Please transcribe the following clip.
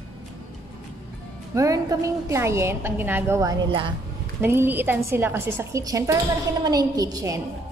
Meron kaming client, ang ginagawa nila, naliliitan sila kasi sa kitchen, pero malaki naman na yung kitchen.